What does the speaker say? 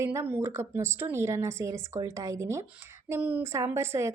3 ಕಪ್ನಷ್ಟು ನೀರನ್ನು ಸೇರಿಸ್ಕೊಳ್ತಾ ಇದ್ದೀನಿ. ನಿಮ್ಮ ಸಾಂಬಾರು.